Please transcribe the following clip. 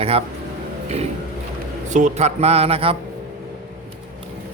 นะครับ สูตรถัดมานะครับ